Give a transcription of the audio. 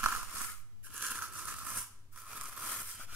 (no speech)